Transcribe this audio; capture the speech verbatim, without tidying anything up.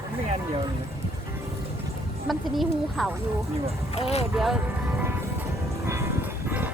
มันมีอันเดียวนี่ มันจะมีหูเขาอยู่ นี่บ่ เออ เดี๋ยว